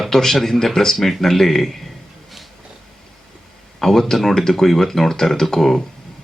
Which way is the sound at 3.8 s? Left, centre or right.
Centre.